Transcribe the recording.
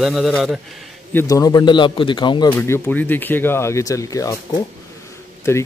नज़र आ रहा है। ये दोनों बंडल आपको दिखाऊंगा, वीडियो पूरी देखिएगा, आगे चल के आपको तरीका।